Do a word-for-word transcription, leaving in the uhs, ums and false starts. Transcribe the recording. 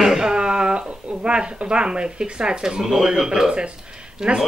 А, ва- вами фіксація судового Мною, да. процесу? Мною.